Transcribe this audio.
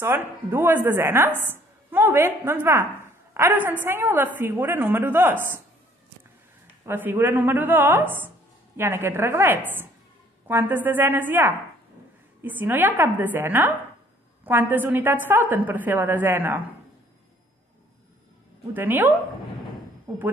Són dues desenes. Molt bé, doncs va. Ara us ensenyo la figura número 2. La figura número 2 hi ha aquests reglets. Quantes desenes hi ha? I si no hi ha cap desena, quantes unitats falten per fer la desena? Ho teniu? Ho